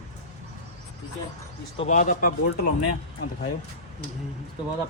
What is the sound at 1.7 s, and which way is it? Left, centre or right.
Speech, centre.